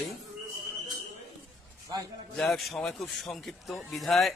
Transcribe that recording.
যাই হোক, সময় খুব সংক্ষিপ্ত বিধায়।